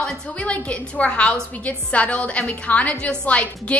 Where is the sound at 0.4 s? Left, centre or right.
Left.